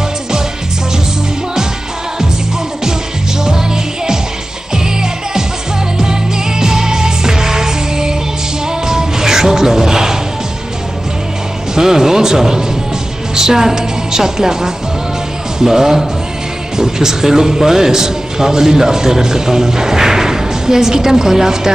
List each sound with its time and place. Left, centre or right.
3.4 s music: right
11.7 s a woman's voice: centre